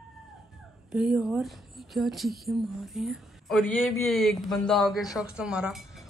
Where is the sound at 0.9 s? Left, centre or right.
Centre.